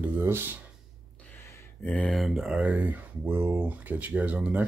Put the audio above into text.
To this, and I will catch you guys on the next.